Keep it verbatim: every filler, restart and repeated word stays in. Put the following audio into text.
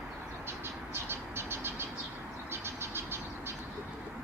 (no speech)